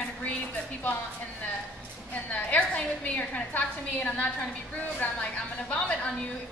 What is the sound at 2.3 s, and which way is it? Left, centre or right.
A woman's voice, left.